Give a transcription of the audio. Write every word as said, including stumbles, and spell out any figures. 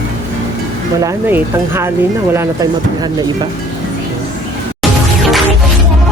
Wala na eh, tanghali na, wala na tayong mabilhan na iba.